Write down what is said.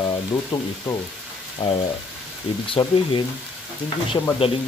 Lutong ito. Ibig sabihin, hindi siya madaling